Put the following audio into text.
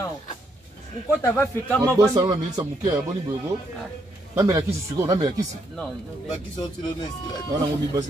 Ukota va fika. Mabosana na minisa moke ya boni boyeko. Namela kisi sikoyo, namela kisi. Non. Bakisi otilo na esila. Na nango mibasi.